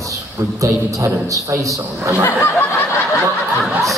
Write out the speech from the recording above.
With David Tennant's face on and like napkins.